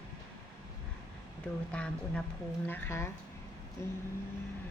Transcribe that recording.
ดูตามอุณหภูมินะคะ